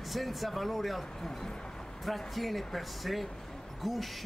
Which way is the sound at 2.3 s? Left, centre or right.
Centre.